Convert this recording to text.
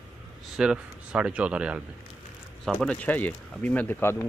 सिर्फ 14.5 रियाल में। साबुन अच्छा है ये, अभी मैं दिखा दूँ।